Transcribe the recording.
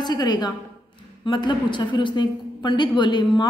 से करेगा? मतलब पूछा फिर उसने। पंडित बोले, माँ।